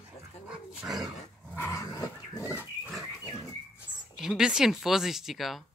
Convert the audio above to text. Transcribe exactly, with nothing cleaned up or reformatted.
Das kann nur nicht, ne? Ein bisschen vorsichtiger.